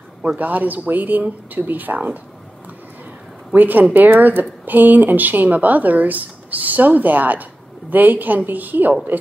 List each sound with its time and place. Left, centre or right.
0.4 s speech: right
3.5 s speech: right